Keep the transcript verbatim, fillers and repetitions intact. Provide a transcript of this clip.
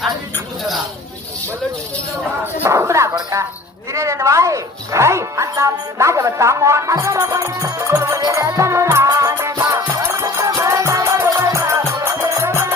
నా కొడక తినేదండి వాయ్. ఏయ్, అంతా నాగవత్తామో నగరపై.